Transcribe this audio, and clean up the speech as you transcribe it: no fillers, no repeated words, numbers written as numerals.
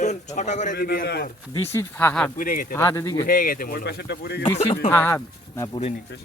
ছটা করে দিবি এরপর। This is Fahad. Fahad এদিকে। হয়ে গেছে মনে হয়। This is Fahad. না, পুরিনি।